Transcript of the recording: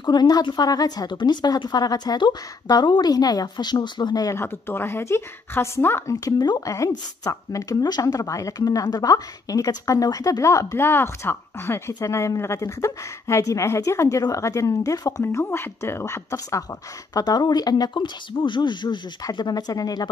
يكونوا عندنا هاد الفراغات هادو. بالنسبة لهاد الفراغات هادو ضروري هنايا فاش نوصلوا هنايا لهاد الدورة هادي خاصنا نكملوا عند 6، ما نكملوش عند 4. الا كملنا عند 4 يعني كتبقى لنا وحده بلا اختها، حيت انايا ملي غادي نخدم هادي مع هادي غادي ندير فوق منهم واحد الضرس آخر. فضروري انكم تحسبوا جوج جوج جوج. بحال دابا مثلا الا.